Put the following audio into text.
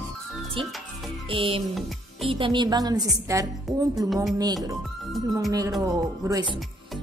¿Sí? Y también van a necesitar un plumón negro grueso.